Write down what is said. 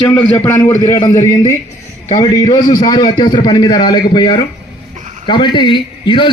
విషయంలో చెప్పడానికి కూడా తిరగడం జరిగింది. కాబట్టి ఈరోజు సారు అత్యవసర పని మీద రాలేకపోయారు. కాబట్టి ఈరోజు.